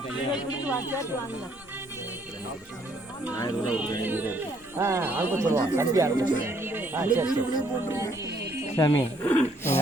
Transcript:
அனுப்ப சொல்லுவான் தம்பி, அனுப்ப சொல்லுவான். சரி சரி. சாமி.